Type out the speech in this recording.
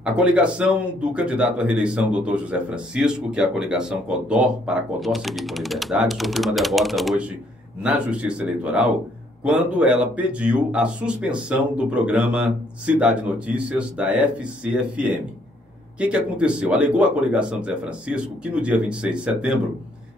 A coligação do candidato à reeleição, Dr. José Francisco, que é a coligação Codó, para Codó Seguir com Liberdade, sofreu uma derrota hoje na Justiça Eleitoral, quando ela pediu a suspensão do programa Cidade Notícias da FCFM. O que aconteceu? Alegou a coligação de Zé Francisco que no dia 26 de setembro,